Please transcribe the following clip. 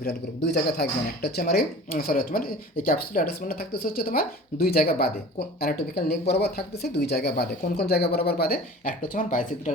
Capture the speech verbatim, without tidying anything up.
গ্রুভ। দুই জায়গায় থাকবে না। একটা হচ্ছে আমার এই, সরি, তোমার এই ক্যাপসুলার অ্যাটাচমেন্টটা থাকতেছে হচ্ছে তোমার দুই জায়গা বাদে। কোন অ্যানাটমিক্যাল নেক বরাবর থাকতেছে দুই জায়গা বাদে। কোন কোন জায়গা বরাবর বাদে? একটা হচ্ছে আমার বাইসিপিটাল।